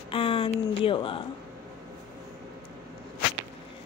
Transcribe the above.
Anguilla.